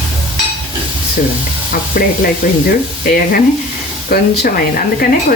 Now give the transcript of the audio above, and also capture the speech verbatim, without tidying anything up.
చూడండి, అప్పుడే ఎట్లా అయిపోయింది చూడు, వేయగానే కొంచెం అయింది. అందుకనే.